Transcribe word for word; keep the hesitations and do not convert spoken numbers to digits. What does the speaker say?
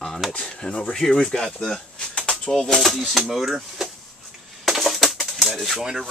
On it. And over here we've got the twelve volt D C motor that is going to